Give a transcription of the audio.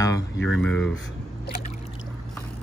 Now you remove.